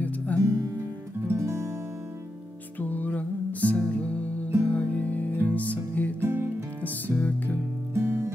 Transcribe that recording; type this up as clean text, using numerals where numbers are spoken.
Är stora cellerna i ensamhet. Jag söker.